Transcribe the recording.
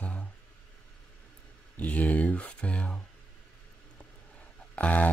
You feel.